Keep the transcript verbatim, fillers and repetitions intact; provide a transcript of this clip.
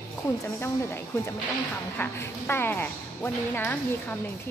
คุณจะไม่ต้องเหนื่อย คุณจะไม่ต้องทำค่ะ แต่วันนี้นะมีคำหนึ่งที่